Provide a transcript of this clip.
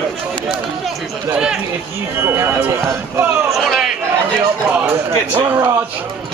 If you score, I will have. Come on, Raj.